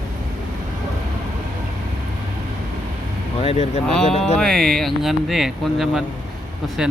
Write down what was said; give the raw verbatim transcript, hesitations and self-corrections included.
อ๋อในเดือนกัน โอ้ เงินเงิน ยเอาเงินดิคนจะมาเปอร์เซ็นต์